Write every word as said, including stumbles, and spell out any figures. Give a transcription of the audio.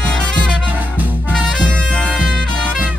(no speech)